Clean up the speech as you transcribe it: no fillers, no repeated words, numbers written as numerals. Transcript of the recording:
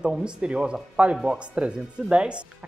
Então, misteriosa Partybox 310.